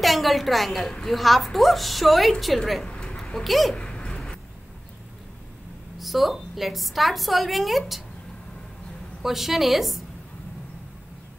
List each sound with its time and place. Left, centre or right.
0.0 s a woman's voice: centre
2.8 s a sound: left
3.4 s a woman's voice: centre
3.7 s a sound: centre
5.9 s a woman's voice: centre
9.2 s a woman's voice: centre